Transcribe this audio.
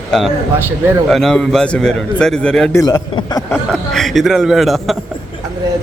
ಭಾಷೆ ಬೇರೆ. ನಮ್ಮ ಭಾಷೆ ಬೇರೆ ಉಂಟು. ಸರಿ ಸರಿ, ಅಡ್ಡಿಲ್ಲ, ಇದ್ರಲ್ಲಿ ಬೇಡ. ಅಂದರೆ.